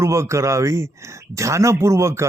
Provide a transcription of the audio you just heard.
करावी, ध्यानपूर्वक.